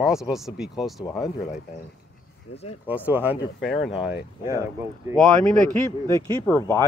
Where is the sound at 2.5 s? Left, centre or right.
Left.